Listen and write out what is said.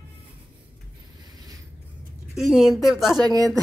Ih, ngintip, tasnya ngintip.